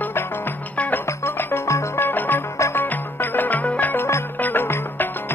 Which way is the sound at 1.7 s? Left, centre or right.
Left.